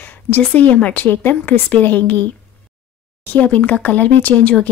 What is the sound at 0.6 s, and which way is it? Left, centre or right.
Speech, left.